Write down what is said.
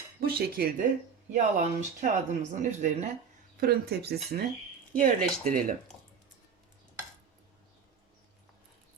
Bu şekilde yağlanmış kağıdımızın üzerine fırın tepsisini yerleştirelim.